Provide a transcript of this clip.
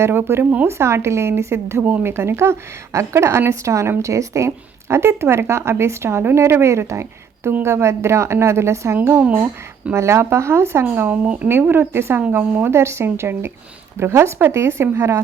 గంధర్వపురము సాటిలేని సిద్ధభూమి కనుక అక్కడ అనుష్ఠానం చేస్తే అతి త్వరగా అభిష్టాలు నెరవేరుతాయి. తుంగభద్ర నదుల సంగమము, మలాపహ సంగమము, నివృత్తి సంగమము దర్శించండి. బృహస్పతి సింహరాశి.